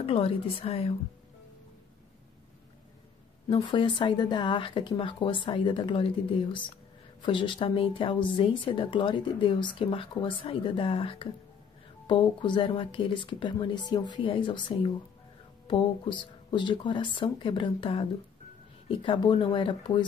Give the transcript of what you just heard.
Glória de Israel. Não foi a saída da arca que marcou a saída da glória de Deus. Foi justamente a ausência da glória de Deus que marcou a saída da arca. Poucos eram aqueles que permaneciam fiéis ao Senhor. Poucos os de coração quebrantado. Icabô não era, pois,